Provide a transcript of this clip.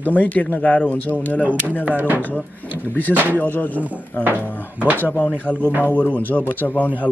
एकदमै टेक्न गाह्रो हुन्छ, उनीहरूलाई उभिन गाह्रो हुन्छ। विशेष गरी अझ जुन बच्चा पाउने खालको माउहरू हुन्छ, बच्चा पाउने खालको।